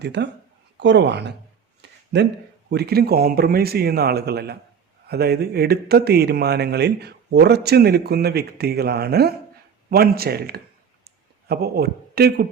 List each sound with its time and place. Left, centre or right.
0.0 s speech: right
2.6 s speech: right